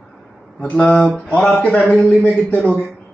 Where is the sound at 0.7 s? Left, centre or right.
Left.